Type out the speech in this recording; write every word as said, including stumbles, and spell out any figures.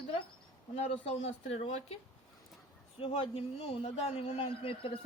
Вона росла у нас три роки. Сьогодні, ну, на даний момент ми пересадили.